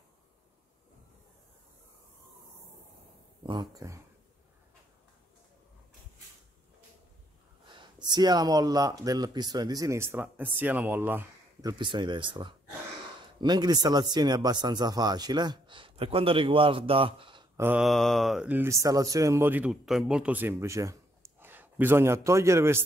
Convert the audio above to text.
Ok. Sia la molla del pistone di sinistra e sia la molla del pistone di destra. Anche l'installazione è abbastanza facile. Per quanto riguarda l'installazione un po' di tutto, è molto semplice. Bisogna togliere questa.